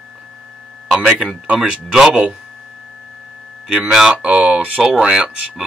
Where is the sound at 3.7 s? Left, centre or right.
Centre.